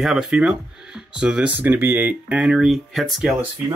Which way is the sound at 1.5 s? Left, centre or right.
Right.